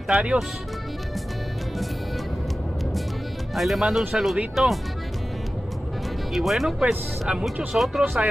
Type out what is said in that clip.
Comentarios. Ahí le mando un saludito. Y bueno, pues a muchos otros, a